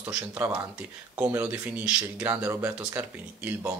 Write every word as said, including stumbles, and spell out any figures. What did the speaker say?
Centravanti, come lo definisce il grande Roberto Scarpini, il bomber.